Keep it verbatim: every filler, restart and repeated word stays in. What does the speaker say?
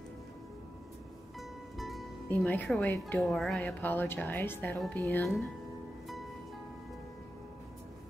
The microwave door, I apologize, that'll be in.